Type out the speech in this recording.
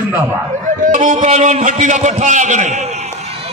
जिंदाबाद। अबू पहलवान भट्टी का पट्ठा आया करे।